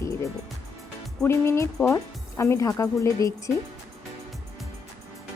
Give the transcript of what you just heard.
দিয়ে দেবো। 20 মিনিট পর আমি ঢাকা খুলে দেখছি।